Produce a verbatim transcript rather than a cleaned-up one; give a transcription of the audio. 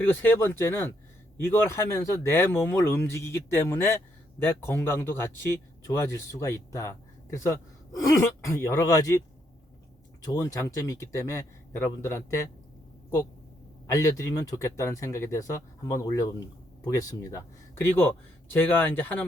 그리고 세 번째는 이걸 하면서 내 몸을 움직이기 때문에 내 건강도 같이 좋아질 수가 있다. 그래서 여러 가지 좋은 장점이 있기 때문에 여러분들한테 꼭 알려드리면 좋겠다는 생각에 대해서 한번 올려보겠습니다. 그리고 제가 이제 하는